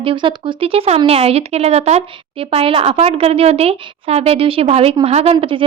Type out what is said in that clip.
दिवसात कुस्तीचे सामने आयोजित केले जातात. ते पाहायला अफाट गर्दी होते. सहाव्या दिवशी भाविक महागणपतीचे.